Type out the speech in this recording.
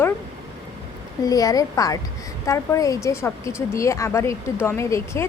লেয়ারের পার্ট। তারপরে এই যে সব কিছু দিয়ে আবারও একটু দমে রেখে।